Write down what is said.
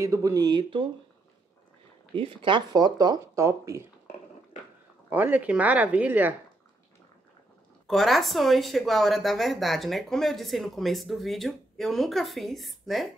Bonito. E ficar a foto, ó, top. Olha que maravilha. Corações, chegou a hora da verdade, né? Como eu disse aí no começo do vídeo, eu nunca fiz, né?